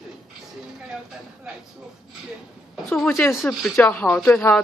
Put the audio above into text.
是应该要带他来做复健。做复健是比较好，对他。